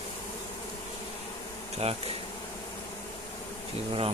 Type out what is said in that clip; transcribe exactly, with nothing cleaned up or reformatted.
Так. Піврам.